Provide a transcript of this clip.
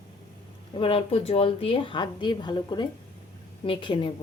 এবার অল্প জল দিয়ে হাত দিয়ে ভালো করে মেখে নেব।